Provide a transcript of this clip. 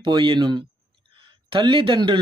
పోయెను. తల్లిదండ్రులు.